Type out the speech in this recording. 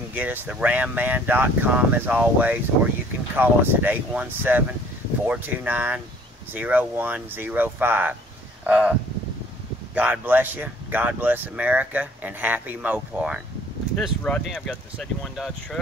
Can get us theramman.com as always, or you can call us at 817-429-0105. God bless you. God bless America, and happy Moparting. This is Rodney. I've got the 71 Dodge truck.